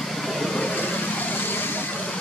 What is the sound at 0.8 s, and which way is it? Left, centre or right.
Vehicle, left.